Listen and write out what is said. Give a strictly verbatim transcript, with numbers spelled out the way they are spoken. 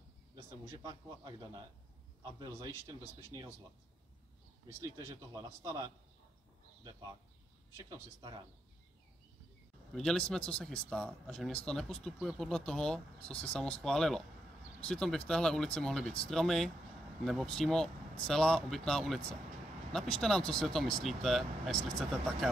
Kde se může parkovat a kde ne, a byl zajištěn bezpečný rozhled. Myslíte, že tohle nastane? Kdepak? Všechno si starém. Viděli jsme, co se chystá a že město nepostupuje podle toho, co si samo schválilo. Přitom by v téhle ulici mohly být stromy nebo přímo celá obytná ulice. Napište nám, co si o tom myslíte a jestli chcete také.